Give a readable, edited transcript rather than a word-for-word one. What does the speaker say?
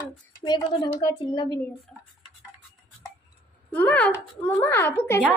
मेरे को तो ढंग का चिल्लना भी नहीं आता। मम्मा, मम्मा, आपको कैसे?